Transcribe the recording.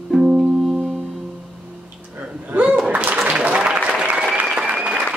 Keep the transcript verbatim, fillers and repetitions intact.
Woo!